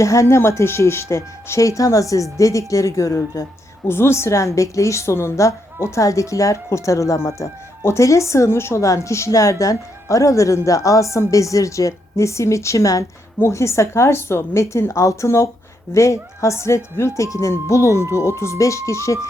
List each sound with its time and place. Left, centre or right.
0.0 s a woman's voice: left
3.8 s a woman's voice: left